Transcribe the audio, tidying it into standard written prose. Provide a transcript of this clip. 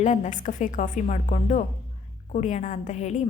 ನೆಸ್ಕಫೆ coffee ಮಾಡಿಕೊಂಡು ಕುಡಿಯೋಣ ಅಂತ ಹೇಳಿ.